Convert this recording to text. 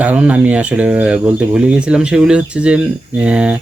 কারণ আমি আসলে বলতে ভুলে গেছিলাম, সেগুলি হচ্ছে যে